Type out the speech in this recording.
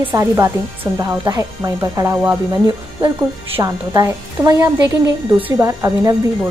ये सारी बातें सुन रहा होता है। वहीं पर खड़ा हुआ अभिमन्यु बिल्कुल शांत होता है। तो वहीं आप देखेंगे दूसरी बार अभिनव भी बोलता।